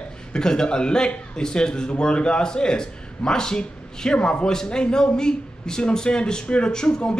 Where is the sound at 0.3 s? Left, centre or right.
Centre.